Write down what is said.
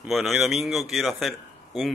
Bueno, hoy domingo quiero hacer un